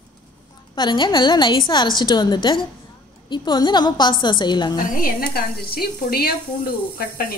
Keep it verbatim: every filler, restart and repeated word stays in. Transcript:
பாருங்கள், நல்லா நைஸாக அரைச்சிட்டு வந்துட்டேன். இப்போ வந்து நம்ம பாஸ்தா செய்யலாங்க. பாருங்க, எண்ணெய் காஞ்சிருச்சு. பொடியாக பூண்டு கட் பண்ணி.